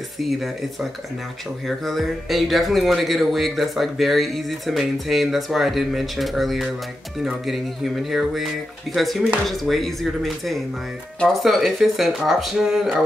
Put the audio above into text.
See that it's like a natural hair color. And you definitely want to get a wig that's like very easy to maintain. That's why I did mention earlier, like, you know, getting a human hair wig, because human hair is just way easier to maintain. Like, also, if it's an option, I